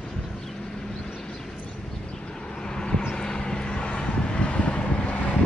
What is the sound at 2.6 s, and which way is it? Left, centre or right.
Vehicle, centre.